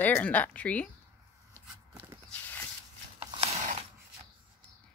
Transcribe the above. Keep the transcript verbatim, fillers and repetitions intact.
There in that tree.